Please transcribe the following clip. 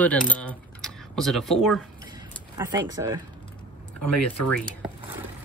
And was it a 4? I think so. Or maybe a 3.